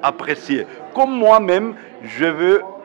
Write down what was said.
Apprécier. Comme moi-même, je veux.